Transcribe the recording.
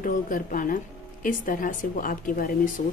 कर पाना, इस तरह से वो आपके बारे में सोच।